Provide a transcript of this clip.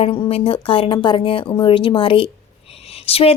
എന്ന് കാരണം പറഞ്ഞ് ഉമ ഒഴിഞ്ഞു മാറി. ശ്വേത.